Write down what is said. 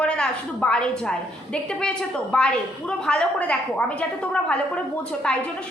করে না, শুধু বারে যায়। দেখতে পেয়েছো তো? বারে পুরো ভালো করে দেখো, আমি যাতে তোমরা ভালো করে বোঝো তাই জন্য।